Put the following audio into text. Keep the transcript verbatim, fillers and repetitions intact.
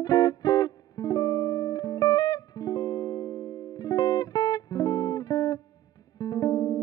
(no speech)